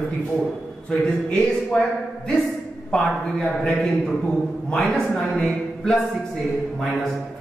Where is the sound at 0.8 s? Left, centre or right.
Centre.